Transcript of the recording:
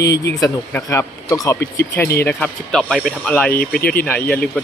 ยิ่งสนุกนะครับ ก็ขอปิดคลิปแค่นี้นะครับ คลิปต่อไปไปทำอะไรไปเที่ยวที่ไหนอย่าลืมกด